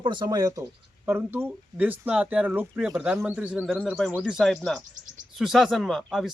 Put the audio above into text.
પણ સમય હતો, પરંતુ દેશના અત્યારે લોકપ્રિય પ્રધાનમંત્રી શ્રી નરેન્દ્રભાઈ મોદી સાહેબના સુશાસનમાં આ.